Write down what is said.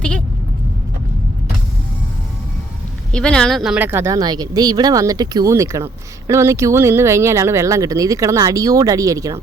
ഇവനാണ് നമ്മുടെ കഥാനായകൻ. ദേ ഇവിടെ വന്നിട്ട് ക്യൂ നിൽക്കണം. ഇവിടെ വന്ന് ക്യൂ നിന്ന് കഴിഞ്ഞാലാണ് വെള്ളം കിട്ടുന്നത്. ഇത് കിടന്ന് അടിയോടടിയായിരിക്കണം.